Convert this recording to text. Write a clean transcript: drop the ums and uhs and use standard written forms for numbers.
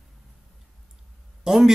11.